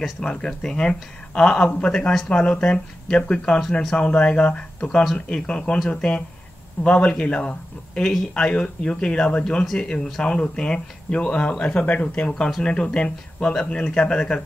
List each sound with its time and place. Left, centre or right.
0.2 s speech: centre